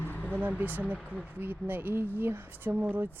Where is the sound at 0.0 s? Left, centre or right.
Left.